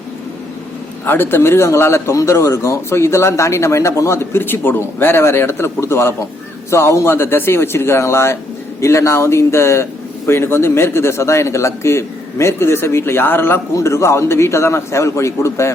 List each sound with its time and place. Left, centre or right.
1.0 s speech: left
13.7 s speech: left